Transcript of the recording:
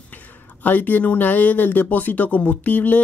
Ahí tiene una E del depósito combustible.